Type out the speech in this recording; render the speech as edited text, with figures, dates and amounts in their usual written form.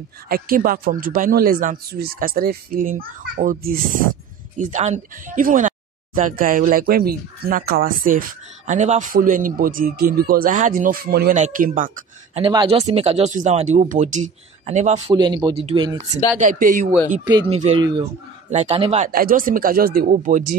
I came back from Dubai, no less than 2 weeks. I started feeling all this. And even when that guy, like when we knock ourselves, I never follow anybody again because I had enough money when I came back. I just make I just use that one the whole body. I never follow anybody do anything. That guy pay you well. He paid me very well. Like I just make I just the whole body.